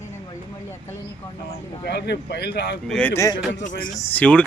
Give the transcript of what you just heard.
మళ్ళీ మళ్ళీ ఎక్కలేని కొండ మళ్ళీ. మీకైతే శివుడి.